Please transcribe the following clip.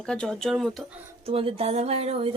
হালকা জ্বর জ্বর মতো। তোমাদের দাদা ভাইয়েরা ওই।